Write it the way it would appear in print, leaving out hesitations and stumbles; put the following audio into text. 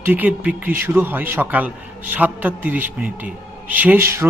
Ticket বিক্রি শুরু হয় সকাল 7টা 30 মিনিটে। শেষ।